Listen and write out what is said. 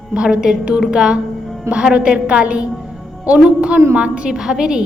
ভারতের দুর্গা, ভারতের কালী অনুক্ষণ মাতৃভাবেরই।